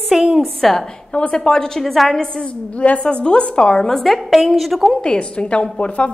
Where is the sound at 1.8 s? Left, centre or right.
Centre.